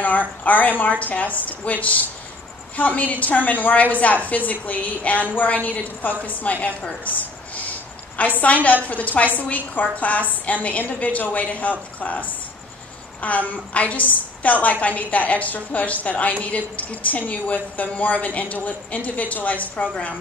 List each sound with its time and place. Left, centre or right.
0.0 s a woman's voice: left